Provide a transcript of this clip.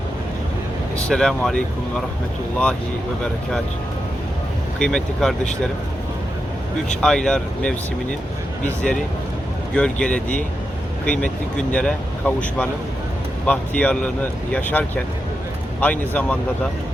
Esselamu Aleyküm ve Rahmetullahi ve Berekatuhu. Kıymetli kardeşlerim, 3 aylar mevsiminin bizleri gölgelediği kıymetli günlere kavuşmanın bahtiyarlığını yaşarken aynı zamanda da